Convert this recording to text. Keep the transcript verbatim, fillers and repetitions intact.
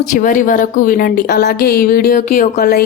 చివరి వరకు వినండి. అలాగే ఈ వీడియోకి ఒక లైక్.